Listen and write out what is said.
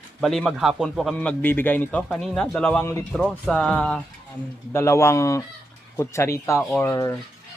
Bali maghapon po kami magbibigay nito. Kanina, 2 litro sa 2 kutsarita or